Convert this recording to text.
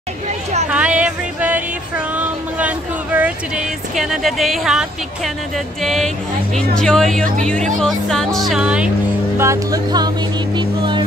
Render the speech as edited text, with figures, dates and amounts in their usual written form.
Hi everybody from Vancouver. Today is Canada Day. Happy Canada Day. Enjoy your beautiful sunshine. But look how many people are